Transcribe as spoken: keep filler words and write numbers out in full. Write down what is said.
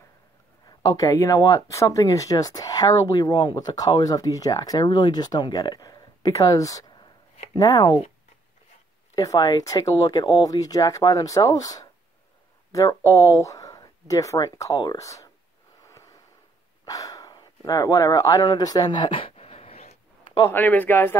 Okay, you know what? Something is just terribly wrong with the colors of these jacks. I really just don't get it. Because now, if I take a look at all of these jacks by themselves, they're all different colors. Alright, whatever. I don't understand that. Well, anyways, guys, that